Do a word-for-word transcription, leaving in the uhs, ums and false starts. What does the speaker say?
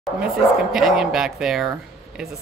Missy's companion back there is a